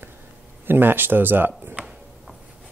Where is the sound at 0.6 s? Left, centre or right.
Right.